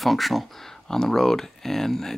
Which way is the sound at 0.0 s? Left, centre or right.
Centre.